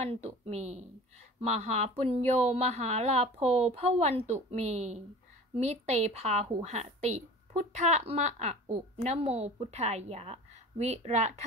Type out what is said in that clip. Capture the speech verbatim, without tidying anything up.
นตุเม มหาปุญโญมหาลาโภภวันตุเม มิเตพาหุหติ พุทธมะอะอุนะโมพุทธายะ วิระ